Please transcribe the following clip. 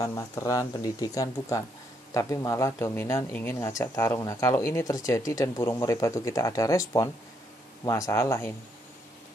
Masteran, pendidikan, bukan. Tapi malah dominan ingin ngajak tarung. Nah, kalau ini terjadi dan burung murai batu kita ada respon, masalah ini.